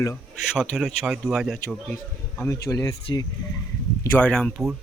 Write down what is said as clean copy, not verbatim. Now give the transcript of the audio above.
হলো 17/6/2024। আমি চলে এসেছি জয়রামপুর।